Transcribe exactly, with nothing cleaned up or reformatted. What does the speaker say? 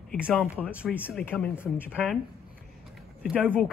Example that's recently come in from Japan. The overall